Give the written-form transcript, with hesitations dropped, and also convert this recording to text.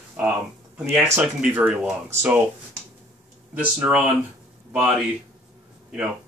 And the axon can be very long. So this neuron body, you know,